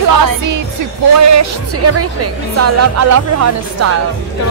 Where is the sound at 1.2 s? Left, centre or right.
Right.